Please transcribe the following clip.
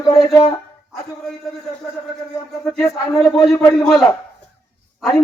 करायचा. अशोकराव इथं बी कशा प्रकारे व्यायाम करतात ते सांगायला बोली पडेल मला. आणि.